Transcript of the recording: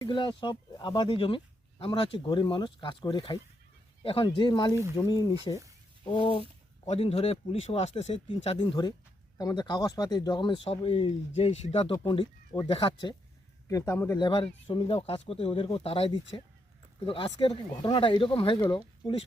এগুলা সব আবাদি জমি, আমরা হচ্ছে গরিব মানুষ, কাজ করে খাই। এখন যে মালিক জমি নিছে, ও কদিন ধরে পুলিশও আসতেছে, 3-4 দিন ধরে। তার মধ্যে কাগজপাতি, ডকুমেন্টস সব এই যে সিদ্ধার্থ পণ্ডিত ও দেখাচ্ছে, কিন্তু তার মধ্যে লেবার শ্রমিকরাও কাজ করতে ওদেরকেও তাড়াই দিচ্ছে। কিন্তু আজকের ঘটনাটা এরকম হয়ে গেল, পুলিশ।